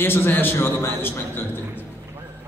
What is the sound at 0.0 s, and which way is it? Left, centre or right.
A man's voice, left.